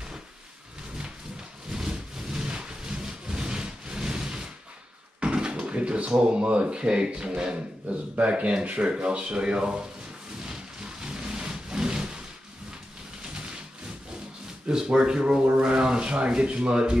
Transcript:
We'll get this whole mud caked, and then there's a back end trick I'll show y'all. Just work your roller around and try and get your mud.